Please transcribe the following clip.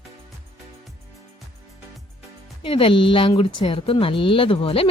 ഇനി ഇതെല്ലാം കൂടി ചേർത്ത് നല്ലതുപോലെ